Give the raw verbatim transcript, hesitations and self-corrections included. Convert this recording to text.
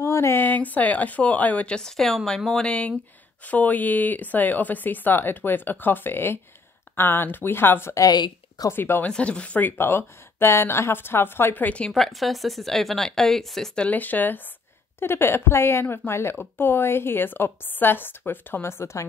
Morning. So I thought I would just film my morning for you. So obviously started with a coffee, and we have a coffee bowl instead of a fruit bowl. Then I have to have high protein breakfast. This is overnight oats. It's delicious. Did a bit of playing with my little boy. He is obsessed with Thomas the Tank.